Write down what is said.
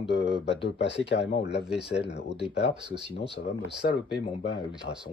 De passer carrément au lave-vaisselle au départ, parce que sinon ça va me saloper mon bain à ultrasons.